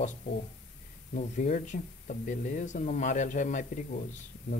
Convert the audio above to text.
Posso pôr no verde, tá beleza. No amarelo já é mais perigoso. No